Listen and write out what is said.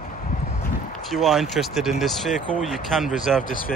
If you are interested in this vehicle, you can reserve this vehicle.